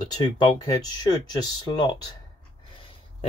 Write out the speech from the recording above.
The two bulkheads should just slot.